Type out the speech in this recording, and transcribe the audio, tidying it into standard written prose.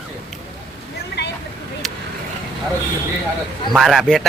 મારા બેટા.